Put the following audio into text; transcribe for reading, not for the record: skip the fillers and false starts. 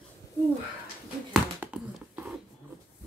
Ooh, okay.